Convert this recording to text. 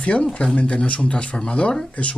Realmente no es un transformador, es